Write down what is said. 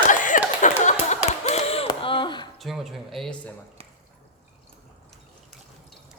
조용히 조용히 ASMR.